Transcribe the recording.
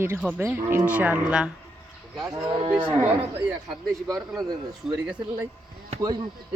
হবে ইনশাআল্লাহ। গাছ আবার বেশি বড়, ইয়া খাত বেশি বড় কেন সুয়ারি গাছের লাই। কই?